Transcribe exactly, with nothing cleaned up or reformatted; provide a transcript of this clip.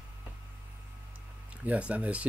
Yes, and I see.